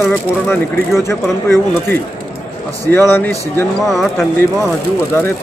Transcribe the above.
હવે કોરોના નીકળી ગયો છે, પરંતુ એવું નથી. આ શિયાળાની સિઝનમાં, આ ઠંડીમાં હજુ વધારે.